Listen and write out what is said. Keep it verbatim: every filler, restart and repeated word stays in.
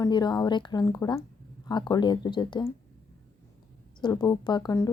ಕೊಂಡಿರೋ ಅವರೆಕಾಳನ್ನು ಕೂಡ ಹಾಕ್ಕೊಳ್ಳಿ. ಅದ್ರ ಜೊತೆ ಸ್ವಲ್ಪ ಉಪ್ಪು ಹಾಕ್ಕೊಂಡು.